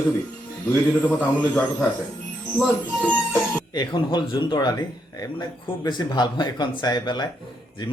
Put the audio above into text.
থবি, দুই এদিনতে মই টাউনলৈ যোৱাৰ কথা আছে। ব'ল। এইখন হ'ল জোন তৰালি। এই মানে খুব বেছি ভাল পাওঁ এইখন চাই পেলাই।